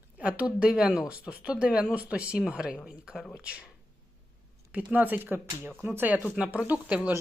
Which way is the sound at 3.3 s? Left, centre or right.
Centre.